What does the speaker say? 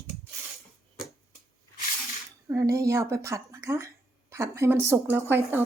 อันนี้ยาวไปผัดนะคะ ผัดให้มันสุกแล้วค่อยเอา